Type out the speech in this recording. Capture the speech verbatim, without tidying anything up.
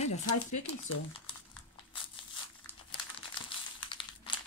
Das heißt wirklich so.